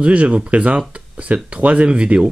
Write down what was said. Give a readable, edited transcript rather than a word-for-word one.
Aujourd'hui, je vous présente cette troisième vidéo.